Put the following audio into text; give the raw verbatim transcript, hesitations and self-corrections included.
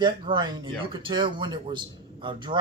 That grain, and you Yeah. could tell when it was a dry.